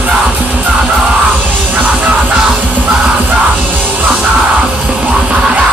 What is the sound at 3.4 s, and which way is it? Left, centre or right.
Music, right.